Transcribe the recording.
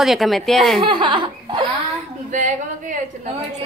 Odio que me tienen. Ve cómo que yo he hecho la.